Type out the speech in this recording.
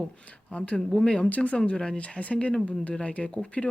아무튼 몸에 염증성 질환이 잘 생기는 분들에게 꼭 필요.